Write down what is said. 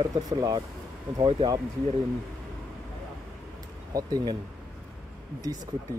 Herder Verlag und heute Abend hier in Hottingen diskutiert.